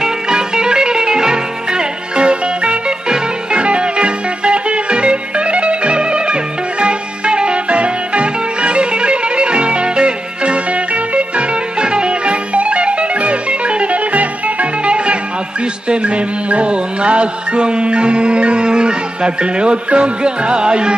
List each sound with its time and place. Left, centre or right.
0.0 s music: right